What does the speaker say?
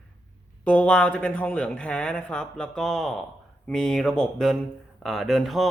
ตัววาล์วจะเป็นทองเหลืองแท้นะครับ แล้วก็มีระบบเดินท่อ